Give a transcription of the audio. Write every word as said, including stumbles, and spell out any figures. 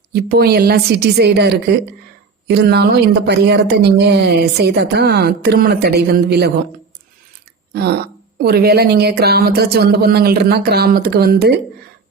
இப்போ எல்லாம் சிட்டி சைடாக இருக்குது. இருந்தாலும் இந்த பரிகாரத்தை நீங்கள் செய்தால் தான் திருமண தடை வந்து விலகும். ஒருவேளை நீங்கள் கிராமத்தில் சொந்த பந்தங்கள் இருந்தால் கிராமத்துக்கு வந்து.